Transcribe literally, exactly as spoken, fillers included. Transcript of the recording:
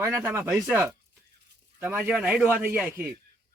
કોઈ ના, તમારા ભાઈ છે, તમારા જેવા નહીં ડોહા થઈ ગયા આખી.